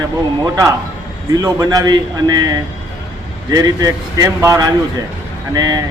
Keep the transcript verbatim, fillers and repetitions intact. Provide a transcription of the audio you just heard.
બહુ મોટા બિલો બનાવી અને જે રીતે એક સ્કેમ બહાર આવ્યું છે અને.